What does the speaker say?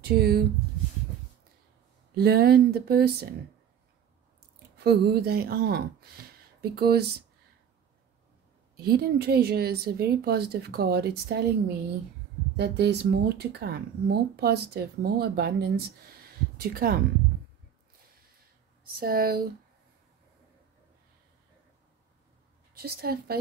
To learn the person for who they are, because Hidden Treasure is a very positive card. It's telling me that there's more to come, more positive, more abundance to come. So just have